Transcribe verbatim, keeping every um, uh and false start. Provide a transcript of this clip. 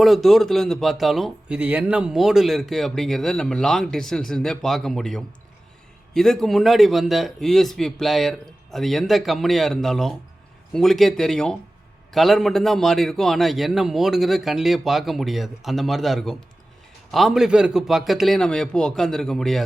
எவ்வளோ தூரத்துலேருந்து பார்த்தாலும் இது என்ன மோடில் இருக்குது அப்படிங்கிறத நம்ம லாங் டிஸ்டன்ஸ்லேருந்தே பார்க்க முடியும். இதுக்கு முன்னாடி வந்த யூஎஸ்பி பிளேயர் அது எந்த கம்பெனியாக இருந்தாலும் உங்களுக்கே தெரியும், கலர் மட்டும்தான் மாறி இருக்கும். ஆனால் என்ன மோடுங்கிறத கண்ணிலேயே பார்க்க முடியாது, அந்த மாதிரி தான் இருக்கும். ஆம்பிளிஃபையருக்கு பக்கத்துலேயே நம்ம எப்போ உக்காந்துருக்க முடியாது.